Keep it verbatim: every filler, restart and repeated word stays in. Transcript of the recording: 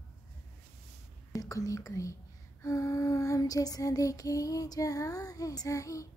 खुले कोई। हाँ, हम जैसा देखे ये जहाँ है सही।